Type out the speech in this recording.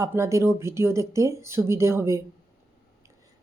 আপনাদেরও ভিডিও দেখতে সুবিধে হবে।